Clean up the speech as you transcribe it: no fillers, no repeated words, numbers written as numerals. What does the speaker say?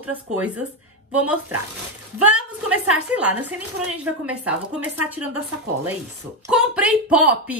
Outras coisas, vou mostrar. Vamos começar, sei lá, não sei nem por onde a gente vai começar. Vou começar tirando da sacola, é isso. Comprei pop!